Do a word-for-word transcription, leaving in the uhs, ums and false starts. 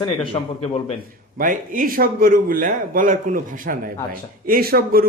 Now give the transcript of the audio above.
এটা সম্পর্কে বলবেন। ভাই, এই সব গরুগুলা বলার কোনো ভাষা নাই ভাই। আচ্ছা। এই সব গরু।